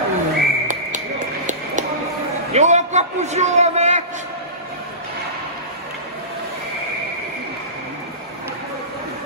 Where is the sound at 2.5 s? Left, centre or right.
Right.